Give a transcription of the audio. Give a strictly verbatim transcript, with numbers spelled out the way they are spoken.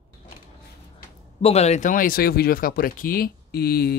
Bom, galera, então é isso aí, o vídeo vai ficar por aqui e...